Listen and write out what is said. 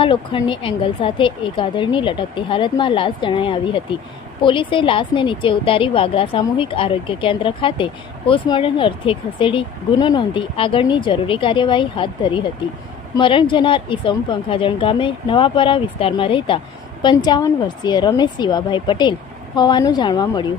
લોખંડની એંગલ સાથે એક આધેડની લટકતી હાલતમાં લાશ જણાઈ આવી હતી. પોલીસે લાશને નીચે ઉતારી વાગરા સામૂહિક આરોગ્ય કેન્દ્ર ખાતે પોસ્ટમોર્ટમ અર્થે ખસેડી ગુનો નોંધી આગળની જરૂરી કાર્યવાહી હાથ ધરી હતી. મરણ જનાર ઈસમ પંખાજણ ગામે નવાપરા વિસ્તારમાં રહેતા 55 વર્ષીય રમેશ શિવાભાઈ પટેલ હોવાનું જાણવા મળ્યું.